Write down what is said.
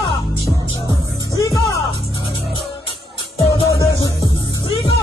Au nom de Jésus.